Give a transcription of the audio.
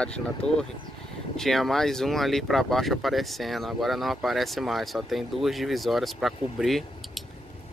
Na torre tinha mais um ali para baixo aparecendo, agora não aparece mais, só tem duas divisórias para cobrir.